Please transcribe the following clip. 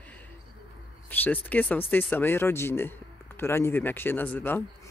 Wszystkie są z tej samej rodziny, która nie wiem jak się nazywa.